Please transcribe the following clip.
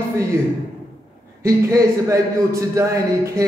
For you. He cares about your today and he cares.